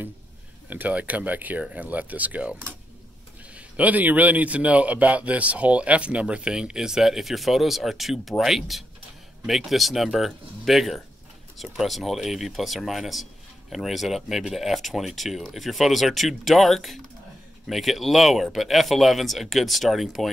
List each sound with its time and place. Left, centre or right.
0.7 s speech: right
3.5 s a man's voice: right; by 20.2 s centre